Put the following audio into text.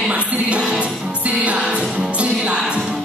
My city locked, city locked, city locked.